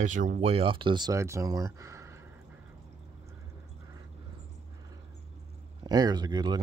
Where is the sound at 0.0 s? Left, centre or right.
Right; by 2.2 s centre.